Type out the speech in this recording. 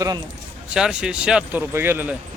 मित्रांनो, 476 रुपये गेलेलं आहे.